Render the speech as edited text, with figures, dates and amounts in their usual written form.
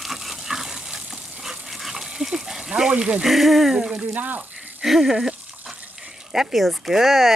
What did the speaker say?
Now what are you going to do? What are you going to do now? That feels good.